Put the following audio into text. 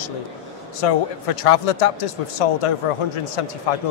So for travel adapters, we've sold over 175 million.